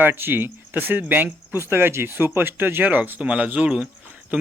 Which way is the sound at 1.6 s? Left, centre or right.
Right.